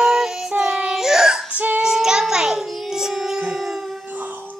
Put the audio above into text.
Birthday to Stop it. you.